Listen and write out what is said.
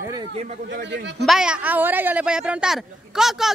¿Quién va a contar a quién? Vaya, ahora yo les voy a preguntar. Coco,